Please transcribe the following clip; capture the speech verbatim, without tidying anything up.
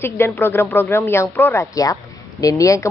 Dan program-program yang pro rakyat, Dendi yang